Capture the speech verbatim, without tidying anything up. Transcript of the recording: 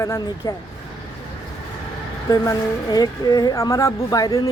না নিখে। তো মানে আমার আব্বু বাইরে।